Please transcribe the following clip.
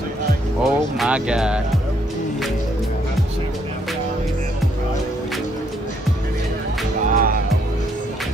Oh my God. Wow.